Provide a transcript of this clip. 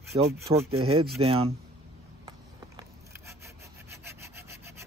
They'll torque the heads down.